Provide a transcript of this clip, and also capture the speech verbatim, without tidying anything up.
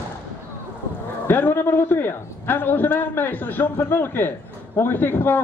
Dat wordt nummer twee. En onze merkmeester John van Mulken. Mocht ik zich vragen.